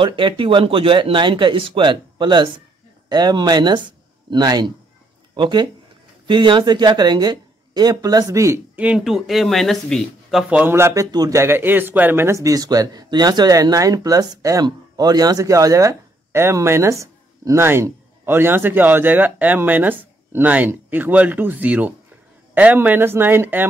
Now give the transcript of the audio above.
और 81 को जो है 9 का square plus m minus 9। Okay, फिर यहाँ से क्या करेंगे, a plus b into a minus b का फॉर्मूला पे टूट जाएगा, a square minus b square. तो यहाँ से हो जाएगा 9 प्लस m और यहाँ से क्या हो जाएगा m minus 9 और यहाँ से क्या हो जाएगा m minus 9 equal to 0। M minus 9 m।